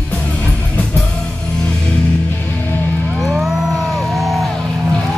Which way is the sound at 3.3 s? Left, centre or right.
Centre.